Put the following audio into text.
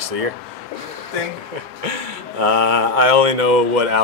The year. Thing. I only know what